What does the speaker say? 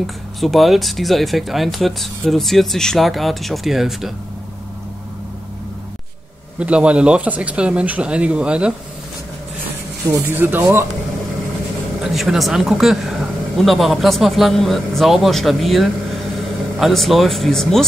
Sobald dieser Effekt eintritt, reduziert sich schlagartig auf die Hälfte. Mittlerweile läuft das Experiment schon einige Weile. So, und diese Dauer, wenn ich mir das angucke, wunderbare Plasmaflamme, sauber, stabil, alles läuft, wie es muss.